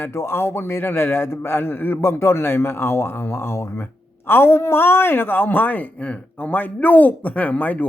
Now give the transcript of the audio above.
ตั๋วเอามันมีตั้งแต่อันเบื้องต้นเลยมา เอา เอา เอา หันก่อ เอาไม้นะก็เอาไม้ เอาไม้ดูก ไม้ดูก